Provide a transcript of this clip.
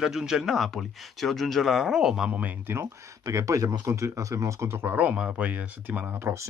Raggiunge il Napoli, ci raggiunge la Roma a momenti, no? Perché poi siamo uno scontro con la Roma poi settimana prossima.